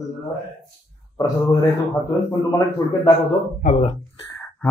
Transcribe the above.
प्रसाद वगैरे तो खातोय, पण तुम्हाला एक थोडक्यात दाखवतो. हा बघा.